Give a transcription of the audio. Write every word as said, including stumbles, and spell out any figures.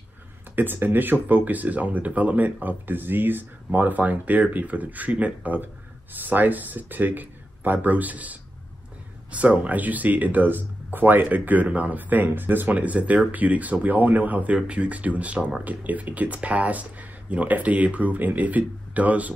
Its initial focus is on the development of disease-modifying therapy for the treatment of cystic fibrosis. So, as you see, it does quite a good amount of things. This one is a therapeutic, so we all know how therapeutics do in the stock market. If it gets passed, you know, F D A approved, and if it does